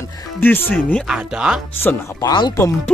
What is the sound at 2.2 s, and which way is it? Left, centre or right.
Speech, left.